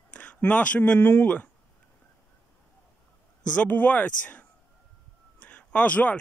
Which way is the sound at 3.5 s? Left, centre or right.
Left.